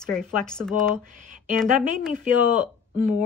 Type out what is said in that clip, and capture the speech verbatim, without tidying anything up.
It's very flexible, and that made me feel more